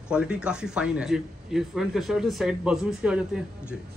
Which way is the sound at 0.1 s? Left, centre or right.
Centre.